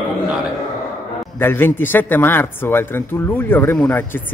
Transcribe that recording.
Comunale. Dal 27 marzo al 31 luglio avremo una